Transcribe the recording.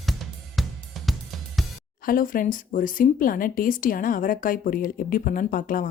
Hello friends, ஒரு சிம்பிளான டேஸ்டியான அவரைக்காய் பொரியல் எப்படி பண்ணலான்னு பார்க்கலாம்.